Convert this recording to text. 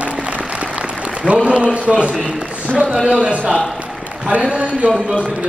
表情の貴公子柴田亮でした。華麗な演技を披露してくれ。